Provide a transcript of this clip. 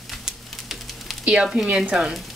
Y el pimentón.